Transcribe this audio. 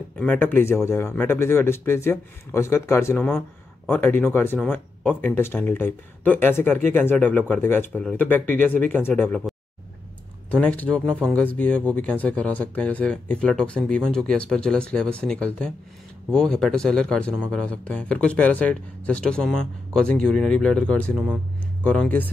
मेटाप्लेसिया हो जाएगा, मेटाप्लेसिया का डिस्प्लेसिया, और उसके बाद कार्सिनोमा और adenocarcinoma of intestinal type. तो ऐसे करके कैंसर डेवलप कर देगा एच पाइलोरी। तो बैक्टीरिया से भी कैंसर डेवलप होता है। तो नेक्स्ट जो अपना फंगस भी है वो भी कैंसर करा सकते हैं, जैसे इफ्लाटॉक्सिन B1 जो कि एस्परजिलस फ्लेवस से निकलते हैं, वो हेपेटोसेलुलर कार्सिनोमा करा सकते हैं। फिर कुछ parasite schistosoma causing urinary bladder carcinoma, Clonorchis।